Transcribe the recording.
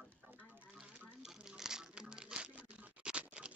I'm Emma. I'm Clara, and we're the